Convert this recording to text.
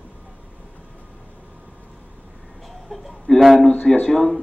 La Anunciación.